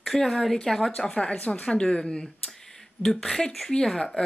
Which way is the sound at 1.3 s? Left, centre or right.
Left.